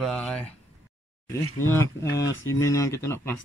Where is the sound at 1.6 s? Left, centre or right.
Centre.